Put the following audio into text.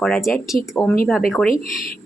করা যায়, ঠিক অমনিভাবে করেই।